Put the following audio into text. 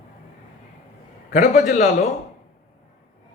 కడప జిల్లాలో.